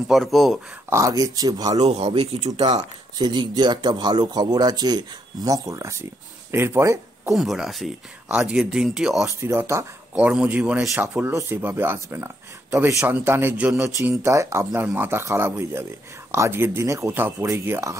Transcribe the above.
সম্পর্ক আগের চেয়ে ভালো হবে কিছুটা, সেদিক দিয়ে একটা ভালো খবর আছে মকর রাশি। এরপরে কুম্ভ রাশি। আজকের দিনটি অস্থিরতা, কর্মজীবনের সাফল্য সেভাবে আসবে না, তবে সন্তানের জন্য চিন্তায় আপনার মাথা খারাপ হয়ে যাবে। আজকের দিনে কোথাও পড়ে গিয়ে আঘাত।